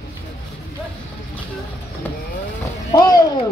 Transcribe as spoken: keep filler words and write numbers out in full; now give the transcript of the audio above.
Oh!